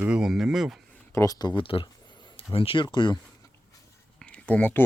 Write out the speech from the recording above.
Двигун не мив, просто витер ганчіркою. По мотору.